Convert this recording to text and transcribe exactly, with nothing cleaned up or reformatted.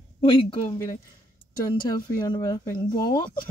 We go and be like, don't tell Fiona about that thing. What?